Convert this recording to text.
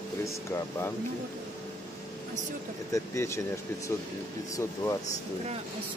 Треска банки. Ну, вот, осетр. Это печень аж 500, 520 стоит.